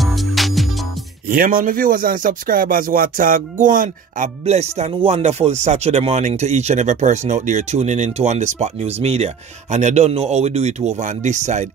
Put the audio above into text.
Yeah, man, my viewers and subscribers, what a go on. A blessed and wonderful Saturday morning to each and every person out there tuning into On The Spot News Media. And you don't know how we do it over on this side.